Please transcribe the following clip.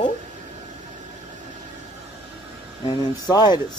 And inside it